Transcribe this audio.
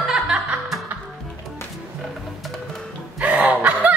Oh my.